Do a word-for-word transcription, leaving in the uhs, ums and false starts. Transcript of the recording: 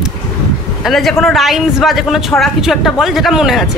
মানে যে কোনো রাইমস বা যে কোনো ছড়া কিছু একটা বল যেটা মনে আছে।